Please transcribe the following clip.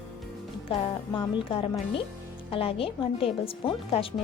మామూలు కారం అండి. అలాగే 1 టేబుల్ స్పూన్ కాశ్మీర్.